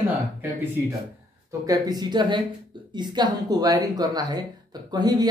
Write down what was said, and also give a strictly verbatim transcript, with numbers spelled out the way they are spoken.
ना कैपेसिटर, तो कैपेसिटर है तो इसका हमको वायरिंग करना है। तो कहीं भी।